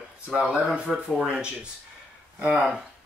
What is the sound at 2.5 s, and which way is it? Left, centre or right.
Speech, centre.